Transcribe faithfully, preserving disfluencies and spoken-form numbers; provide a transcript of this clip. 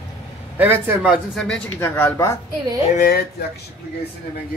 Evet Selma'cığım, sen beni çekeceksin galiba. Evet. Evet, yakışıklı gelsin hemen.